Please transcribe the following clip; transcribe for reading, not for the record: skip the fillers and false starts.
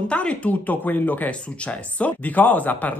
Tutto quello che è successo, di cosa ha parlato.